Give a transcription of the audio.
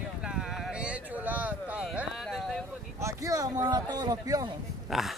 Qué chulada está, ¿eh? Aquí vamos a todos los piojos.